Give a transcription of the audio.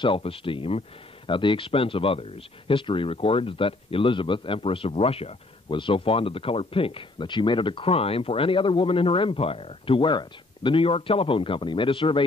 Self-esteem at the expense of others. History records that Elizabeth, Empress of Russia, was so fond of the color pink that she made it a crime for any other woman in her empire to wear it. The New York Telephone Company made a survey.